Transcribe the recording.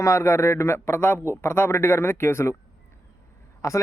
కుమార్ గారి రెడ్డి ప్రతాప్ రెడ్డి గారి మీద కేసులు. అసలు.